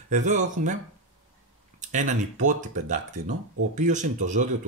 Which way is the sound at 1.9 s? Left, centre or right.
Right.